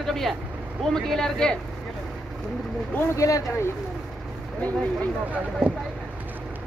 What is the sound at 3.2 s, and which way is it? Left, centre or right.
Speech, left.